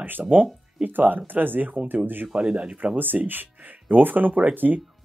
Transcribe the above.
Tá bom? E claro, trazer conteúdos de qualidade para vocês. Eu vou ficando por aqui.